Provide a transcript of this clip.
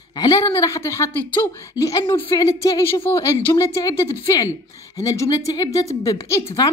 على راني راح حطيت to؟ لأنه الفعل تاعي، شوفوا الجملة تاعي بدات بفعل، هنا الجملة تاعي بدات ب it.